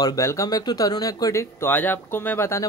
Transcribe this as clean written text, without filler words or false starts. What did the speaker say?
और welcome back to Tarun aquatic. तो आज आपको मैं बताने